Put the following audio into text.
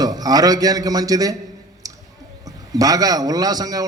ఆరోగ్యానికి మంచిది, బాగా ఉల్లాసంగా.